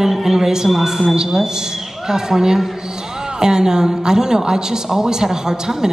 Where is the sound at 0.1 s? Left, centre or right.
Centre.